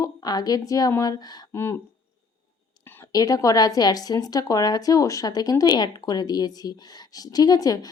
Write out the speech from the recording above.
আগের যে আমার এটা করা আছে, অ্যাডসেন্সটা করা আছে, ওর সাথে কিন্তু অ্যাড করে দিয়েছি, ঠিক আছে।